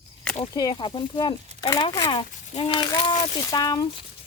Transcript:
โอเคค่ะเพื่อนๆ ไปแล้วค่ะ ยังไงก็ติดตาม